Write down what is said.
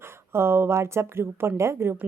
WhatsApp ഗ്രൂപ്പുണ്ട്. Group.